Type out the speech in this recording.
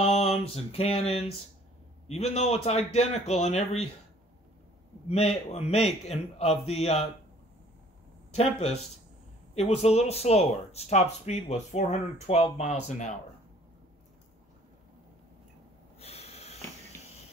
Bombs and cannons, even though it's identical in every make of the Tempest, it was a little slower. Its top speed was 412 miles an hour.